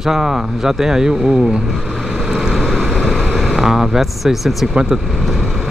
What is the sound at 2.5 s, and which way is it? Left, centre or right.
Vehicle, centre.